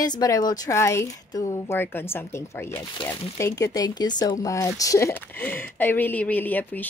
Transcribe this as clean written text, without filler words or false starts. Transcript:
But I will try to work on something for you again. Thank you so much. I really, really appreciate.